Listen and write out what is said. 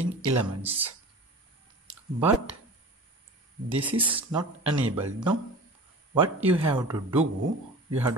Elements. But this is not enabled. No, what you have to do, you have